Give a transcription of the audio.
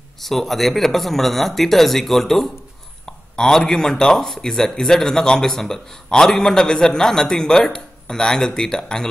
So அதை எப்படி represent பண்ணுறதுனா, theta is equal to argument of z. Z இருந்தால் complex number. Argument of இசட்னா nothing but அந்த angle theta, angle.